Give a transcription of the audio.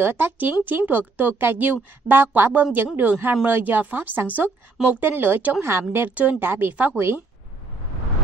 Tác chiến chiến thuật Tokayu, 3 quả bom dẫn đường Hammer do Pháp sản xuất, một tên lửa chống hạm Neptune đã bị phá hủy.